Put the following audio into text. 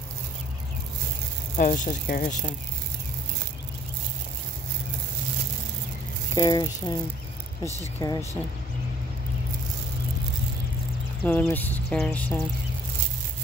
Oh, this is Garrison. Garrison. Mrs. Garrison. Another Mrs. Garrison.